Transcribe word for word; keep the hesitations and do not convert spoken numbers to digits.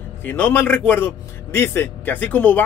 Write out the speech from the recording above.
Si no mal recuerdo, dice que así como va.